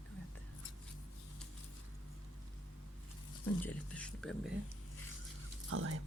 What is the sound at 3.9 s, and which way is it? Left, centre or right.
Speech, centre.